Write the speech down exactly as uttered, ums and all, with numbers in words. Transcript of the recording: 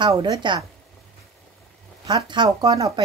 ข้าวเด้อจ้ะ ผัดข้าวก่อนเอาไป